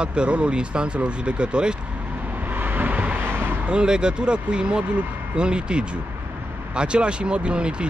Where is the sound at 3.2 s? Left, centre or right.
Right.